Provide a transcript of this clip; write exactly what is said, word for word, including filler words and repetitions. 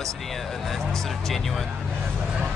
And the sort of genuine.